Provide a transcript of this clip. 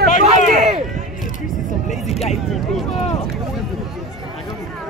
Some lazy guy.